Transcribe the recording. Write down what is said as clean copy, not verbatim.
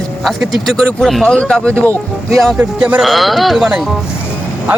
আজকে টিকটক করে পুরো ফাউল কাঁপিয়ে দেবো। তুই আমাকে ক্যামেরা টিকটক বানাই।